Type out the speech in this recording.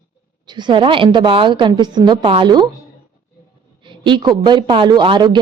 చూసారా ఎంత బాగా కనిపిస్తుందో పాలు. ఈ కొబ్బరి పాలు ఆరోగ్య.